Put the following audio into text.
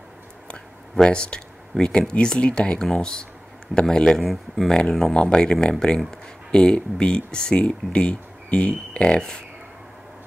Rest, we can easily diagnose the melanoma by remembering A, B, C, D, E, F.